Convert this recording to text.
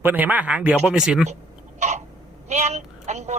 เพิ่นให้มาหางเดียวบ่แม่สิน แม่นอันบ